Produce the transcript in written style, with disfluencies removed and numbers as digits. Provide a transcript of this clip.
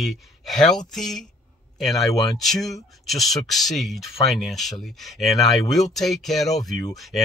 Healthy, and I want you to succeed financially, and I will take care of you.